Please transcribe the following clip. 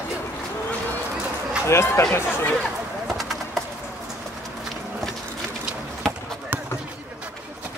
Jest, 15.